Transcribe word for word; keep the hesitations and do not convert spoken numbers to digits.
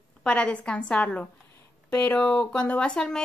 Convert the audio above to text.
para descansarlo. Pero cuando vas al médico,